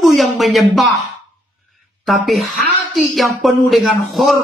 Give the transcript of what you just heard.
Yang menyembah, tapi hati yang penuh dengan hormat.